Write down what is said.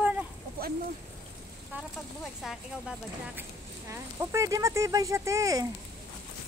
Upuan mo. Para pag bumagsak, ikaw babagsak. Ha? O pwede matibay siya, te.